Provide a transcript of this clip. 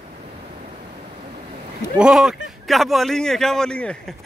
वो क्या बॉलिंग है, क्या बॉलिंग है।